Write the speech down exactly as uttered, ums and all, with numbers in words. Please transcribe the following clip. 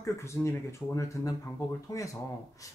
학교 교수님에게 조언을 듣는 방법을 통해서.